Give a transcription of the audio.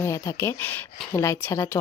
হয়ে থাকে, লাইট ছাড়া।